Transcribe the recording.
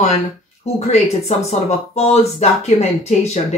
Who created some sort of a false documentation.